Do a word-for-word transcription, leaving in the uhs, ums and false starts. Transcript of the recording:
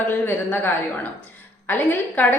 വരുന്ന കാര്യമാണ്. അല്ലെങ്കിൽ കട.